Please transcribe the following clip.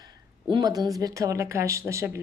Ummadığınız bir tavırla karşılaşabilirsiniz.